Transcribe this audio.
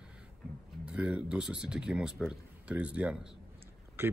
Du susitikimus per 3 dienas.